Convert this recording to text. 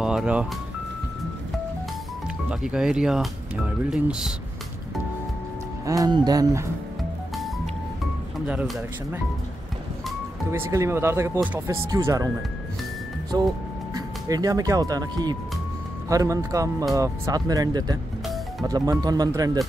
और बाकी का एरिया, ये हमारी buildings, and then हम जा रहे हैं उस डायरेक्शन में। तो बेसिकली मैं बता रहा था कि पोस्ट ऑफिस क्यों जा रहा हूँ मैं। सो इंडिया में क्या होता है ना कि हर मंथ का हम साथ में रेंट देते हैं, मतलब month on month rent देते।